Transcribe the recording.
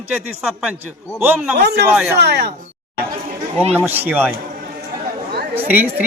పంచాయతీ సర్పంచ్. ఓం నమ శివాయ. ఓం నమ శివాయ. శ్రీ శ్రీ.